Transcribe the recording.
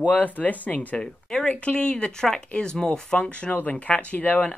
Worth listening to. Lyrically, the track is more functional than catchy though, and